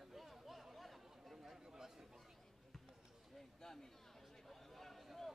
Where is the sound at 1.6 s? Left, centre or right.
Centre.